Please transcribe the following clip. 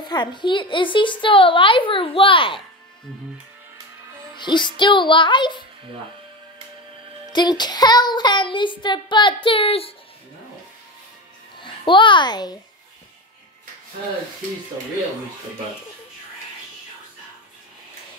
Him. Is he still alive or what? Mm-hmm. He's still alive? Yeah. Then kill him, Mr. Butters! No. Why? Because he's the real Mr. Butters.